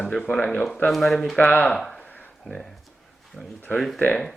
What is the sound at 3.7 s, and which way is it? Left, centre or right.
Speech, centre.